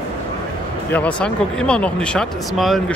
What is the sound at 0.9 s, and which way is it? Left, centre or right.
Speech, centre.